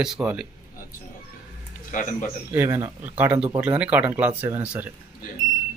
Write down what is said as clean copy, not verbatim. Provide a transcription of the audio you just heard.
వేసుకోవాలి. అచ్చా, okay. Cotton బట్టలు ఏవైనా కాటన్ దుప్పట్లు కానీ కాటన్ క్లాత్స్ ఏవైనా సరే.